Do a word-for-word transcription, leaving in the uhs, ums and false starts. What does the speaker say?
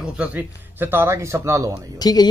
खूबसूरत सी सितारा की सपना लॉन है ये। ठीक है।